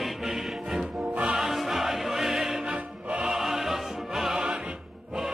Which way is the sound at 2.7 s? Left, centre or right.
Right.